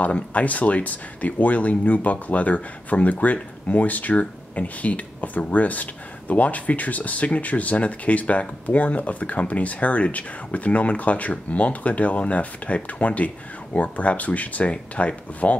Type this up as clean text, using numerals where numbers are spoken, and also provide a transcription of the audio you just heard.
Bottom isolates the oily nubuck leather from the grit, moisture, and heat of the wrist. The watch features a signature Zenith caseback born of the company's heritage with the nomenclature Montre d'Aéronef Type 20, or perhaps we should say Type